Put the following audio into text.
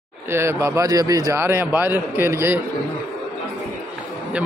ये बाबा जी अभी जा रहे हैं बाहर के लिए। ये।